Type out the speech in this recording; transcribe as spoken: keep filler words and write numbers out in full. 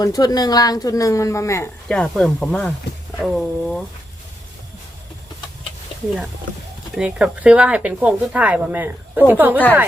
นชุดหนึ่งล่างชุดหนึ่งมันบ่แม่ จ้าเพิ่มเข้ามา โอ้นี่ล่ะอันนี้ก็ซื้อว่าให้เป็นโค้งสุดท้ายบ่แม่ โค้งสุดท้าย